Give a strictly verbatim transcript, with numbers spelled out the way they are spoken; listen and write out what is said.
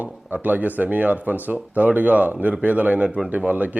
అట్లాగే semi orphans, థర్డ్గా నిరుపేదలైనటువంటి వాళ్ళకి.